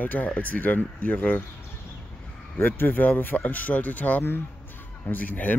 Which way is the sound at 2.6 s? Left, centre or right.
Left.